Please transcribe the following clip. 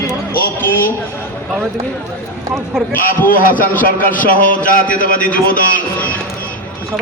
অপু, বাবু হাসান সরকার সহ জাতীয়তাবাদী যুবদল।